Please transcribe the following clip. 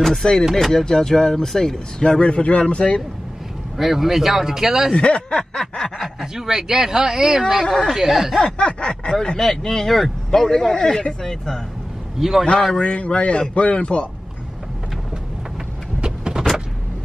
The Mercedes next. Y'all drive the Mercedes. Y'all ready for drive the Mercedes? Ready for Miss Jones to kill us? If you wreck that, her and Mac gonna kill us. First Mac, then her. Both they gonna kill at the same time. You gonna All right, ring right here. Put it in park.